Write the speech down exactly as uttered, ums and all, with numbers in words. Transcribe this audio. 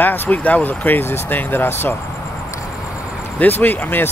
Last week, that was the craziest thing that I saw. This week, I mean, it's